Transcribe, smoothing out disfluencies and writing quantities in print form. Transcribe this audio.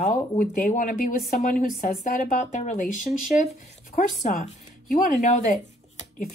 Would they want to be with someone who says that about their relationship? Of course not. You want to know that if